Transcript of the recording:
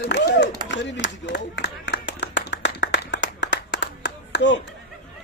Said he needs a goal. Go.